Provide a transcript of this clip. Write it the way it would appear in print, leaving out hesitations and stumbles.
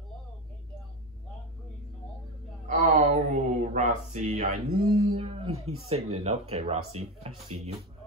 Oh, Rossi, he's sitting in. Okay, Rossi, I see you.